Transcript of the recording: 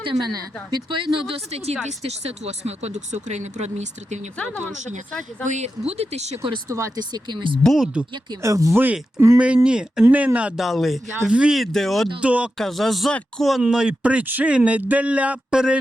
Мене відповідно до статті 268 Кодексу України про адміністративні правопорушення. Ви будете ще користуватись якимись Буду. Яким? Ви мені не надали Я відео доказа законної причини для перевірки.